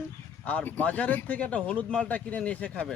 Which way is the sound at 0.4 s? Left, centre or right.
Centre.